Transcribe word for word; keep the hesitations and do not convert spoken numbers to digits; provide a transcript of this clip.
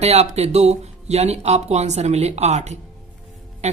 आपके दो, यानी आपको आंसर मिले आठ।